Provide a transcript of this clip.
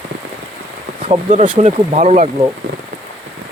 শব্দটা শুনে খুব ভালো লাগলো।